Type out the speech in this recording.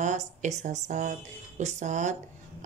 एहसासात, उस्ताद।